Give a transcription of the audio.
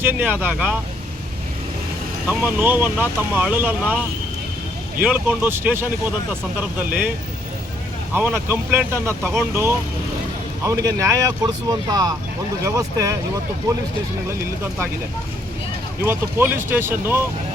ದೌರ್ಜನ್ಯ ಆದಾಗ ತಮ್ಮ ನೋವನ್ನು, ತಮ್ಮ ಅಳಲನ್ನು ಹೇಳ್ಕೊಂಡು ಸ್ಟೇಷನ್ಗೆ ಹೋದಂಥ ಸಂದರ್ಭದಲ್ಲಿ ಅವನ ಕಂಪ್ಲೇಂಟನ್ನು ತಗೊಂಡು ಅವನಿಗೆ ನ್ಯಾಯ ಕೊಡಿಸುವಂಥ ಒಂದು ವ್ಯವಸ್ಥೆ ಇವತ್ತು ಪೊಲೀಸ್ ಸ್ಟೇಷನ್ಗಳಲ್ಲಿ ಇಲ್ಲದಂತಾಗಿದೆ. ಇವತ್ತು ಪೊಲೀಸ್ ಸ್ಟೇಷನ್ನು.